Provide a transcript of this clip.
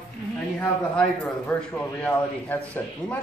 And you have the Hydro, the virtual reality headset. We might